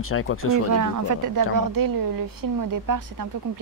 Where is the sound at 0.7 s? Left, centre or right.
Right.